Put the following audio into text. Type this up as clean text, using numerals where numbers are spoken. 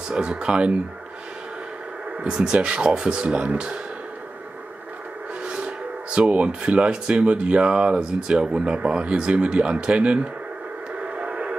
Ist also ist ein sehr schroffes Land. So, und vielleicht sehen wir die, ja, da sind sie ja wunderbar. Hier sehen wir die Antennen.